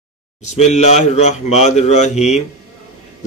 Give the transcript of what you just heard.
बिस्मिल्लाहिर्रहमानिर्रहीम।